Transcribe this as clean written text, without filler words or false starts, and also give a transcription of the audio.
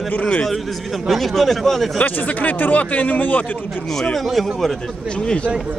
Дурниць. Ви ніхто не хвалиться. Краще закрити рота і не молоти тут дурної. Що ви мені говорите, чоловіче?